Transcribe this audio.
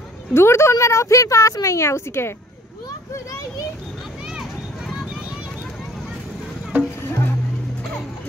दूर दूर में रहो, फिर पास में ही है उसके।